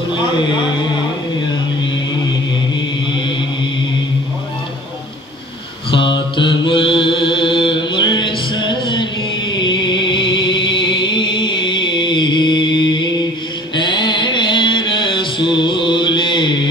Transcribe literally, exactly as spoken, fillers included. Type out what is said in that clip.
खातमुल मुरसलीन, ऐ रसूल।